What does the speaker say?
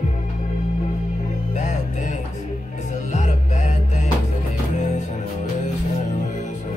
Bad things. It's a lot of bad things that they wish and they wish and they wish.